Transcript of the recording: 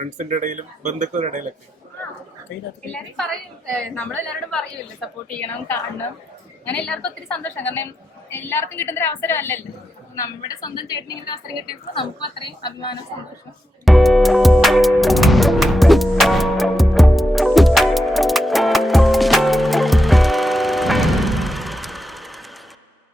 ഫ്രണ്ട്സിന്റെ ഇടയിലും ബന്ധുക്കളുടെ ഇടയിലൊക്കെ? എല്ലാരും പറയും, നമ്മളെല്ലാവരോടും പറയുമല്ലോ സപ്പോർട്ട് ചെയ്യണം, കാണണം. അങ്ങനെ എല്ലാവർക്കും ഒത്തിരി സന്തോഷം. കാരണം എല്ലാവർക്കും കിട്ടുന്നൊരു അവസരമല്ലല്ലോ. നമ്മുടെ സ്വന്തം ചേട്ടന് ഇങ്ങനെ ഒരു അവസരം കിട്ടിയപ്പോൾ നമുക്കും അത്രയും അഭിമാനം, സന്തോഷം.